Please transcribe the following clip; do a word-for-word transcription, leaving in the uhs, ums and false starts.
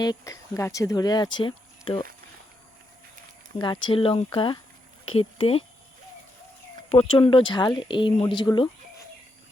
গাছে ধরে আছে। তো গাছের লঙ্কা খেতে প্রচণ্ড ঝাল এই মরিচগুলো।